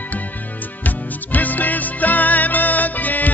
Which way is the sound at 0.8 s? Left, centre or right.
Left.